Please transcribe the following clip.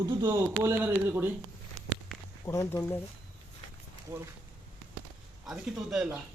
ಉದ್ದುದ್ದು ಕೋಲ್ ಏನಾರು ಇದ್ರೆ ಕೊಡಿ. ಕೊಡೋದು ದೊಣ್ಣೆ. ಕೋಲು ಅದಕ್ಕಿಂತ ಉದ್ದ ಇಲ್ಲ.